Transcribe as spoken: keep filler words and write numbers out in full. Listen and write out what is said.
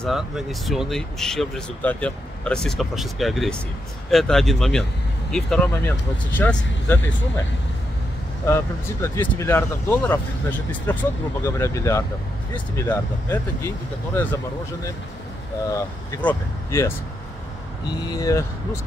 За нанесенный ущерб в результате российско-фашистской агрессии. Это один момент. И второй момент. Вот сейчас из этой суммы э, приблизительно двести миллиардов долларов, значит, из трёхсот, грубо говоря, миллиардов, двести миллиардов — это деньги, которые заморожены э, в Европе, в Е С. И, ну,